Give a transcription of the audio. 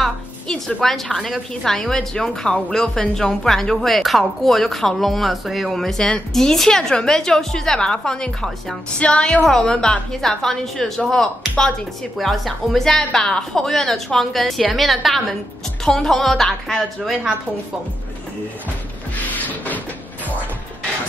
一直观察那个披萨，因为只用烤5、6分钟，不然就会烤过就烤瓮了。所以我们先一切准备就绪，再把它放进烤箱。希望一会儿我们把披萨放进去的时候，报警器不要响。我们现在把后院的窗跟前面的大门通通都打开了，只为它通风。